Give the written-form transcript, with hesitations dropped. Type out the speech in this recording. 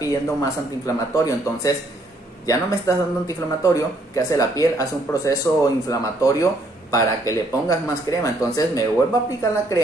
Pidiendo más antiinflamatorio. Entonces, ya no me estás dando antiinflamatorio. ¿Qué hace la piel? Hace un proceso inflamatorio para que le pongas más crema. Entonces me vuelvo a aplicar la crema.